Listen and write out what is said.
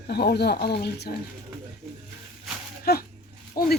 Aha, oradan alalım bir tane. Hah. Onu da.